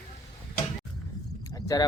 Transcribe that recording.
અત્યારે.